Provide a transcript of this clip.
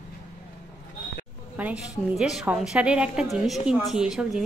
মানে নিজের সংসারের একটা জিনিস কিনছি, এইসব জিনিস।